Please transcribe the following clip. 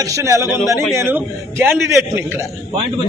Election ఎలాగుందని నేను క్యాండిడేట్ని ఇక్కడ.